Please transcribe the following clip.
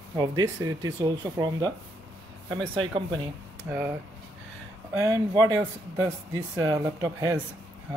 Of this, it is also from the MSI company. And what else does this laptop has?